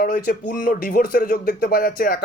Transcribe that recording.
রয়েছে, পূর্ণ ডিভোর্সের যোগ দেখতে পাওয়া যাচ্ছে।